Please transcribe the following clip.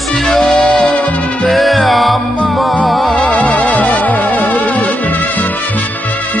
De amar.